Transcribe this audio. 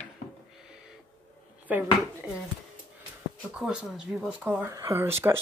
Favorite, and of course on this V-Bucks car, or scratch.